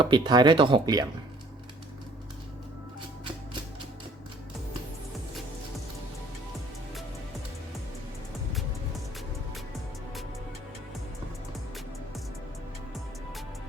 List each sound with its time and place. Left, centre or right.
0.0 s speech: centre